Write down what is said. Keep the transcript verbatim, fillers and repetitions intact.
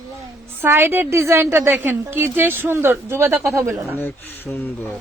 সাইডের ডিজাইনটা দেখেন কি যে সুন্দর। জুবাইদা, কথা বলো না। অনেক সুন্দর।